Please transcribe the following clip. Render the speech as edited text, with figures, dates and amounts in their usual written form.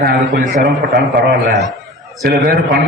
அது கொஞ்சம் சிரமப்பட்டாலும் பரவாயில்ல. சில பேர் பணம்.